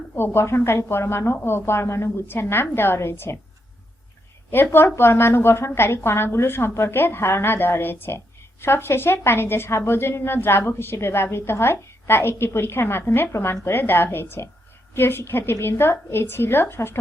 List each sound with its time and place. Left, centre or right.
0.2 s a woman's voice: left
4.5 s a woman's voice: left